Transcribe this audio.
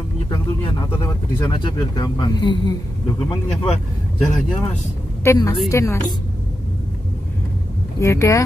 Nyebrang Trunyan atau lewat pedesaan aja biar gampang. Loh, emang apa jalannya, Mas? Den, Mas, Den, Mas. Ya udah.